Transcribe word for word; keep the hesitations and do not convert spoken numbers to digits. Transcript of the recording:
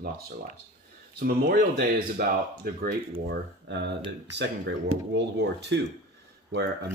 Lost their lives. So Memorial Day is about the Great War, uh, the Second Great War, World War Two, where